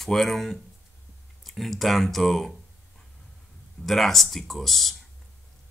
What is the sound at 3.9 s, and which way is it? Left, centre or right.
Speech, centre.